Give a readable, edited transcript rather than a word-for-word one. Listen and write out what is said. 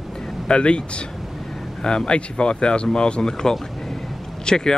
Elite, 85,000 miles on the clock. Check it out.